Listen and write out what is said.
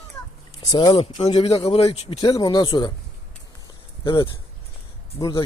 Sayalım. Önce bir dakika burayı bitirelim, ondan sonra. Evet. Burada.